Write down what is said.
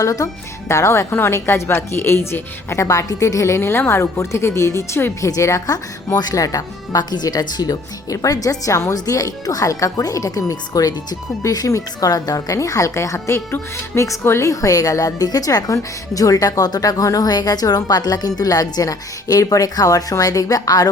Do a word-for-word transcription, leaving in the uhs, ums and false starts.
বলো তো? দাঁড়াও, এখন অনেক কাজ বাকি। এই যে একটা বাটিতে ঢেলে নিলাম, আর উপর থেকে দিয়ে দিচ্ছি ওই ভেজে রাখা মশলাটা বাকি যেটা ছিল। এরপরে জাস্ট চামচ দিয়ে একটু হালকা করে এটাকে মিক্স করে দিচ্ছি। খুব বেশি মিক্স করার দরকার নেই, হালকা হাতে একটু মিক্স করলেই হয়ে গেল। আর দেখেছো এখন ঝোলটা কতটা ঘন হয়ে গেছে, ওরম পাতলা কিন্তু লাগছে না। এরপরে খাওয়ার সময় দেখবে আরও।